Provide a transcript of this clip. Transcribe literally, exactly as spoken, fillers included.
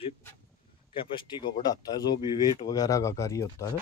Capacity को बढ़ाता है, जो भी वेट वगैरह का कार्य होता है।